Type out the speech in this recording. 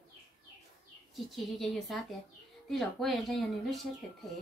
Chim chim yus ces yus xav tias tej zaum puab ntshe yog nws lub siab phem phem.